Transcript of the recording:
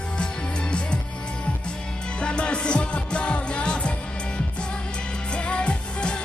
담을 수 없고요.